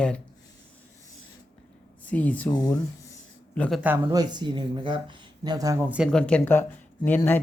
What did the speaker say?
40 แล้วก็ตามมาด้วย 41 นะครับ แนวทางของเซียนขอนแก่นก็เน้นให้